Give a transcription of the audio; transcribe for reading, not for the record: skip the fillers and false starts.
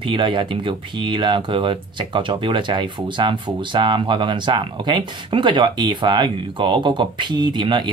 P 啦，有一點叫 P 啦，佢個直角坐標咧就係-3 -3開方根3，OK。咁佢就話 if 啊，如果嗰個 P 點咧。